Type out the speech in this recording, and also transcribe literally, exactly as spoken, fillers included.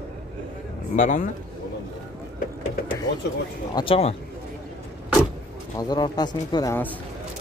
Balonmi? Ochiq, ochiq. Ochiqmi? Hozir orqasini ko'ramiz.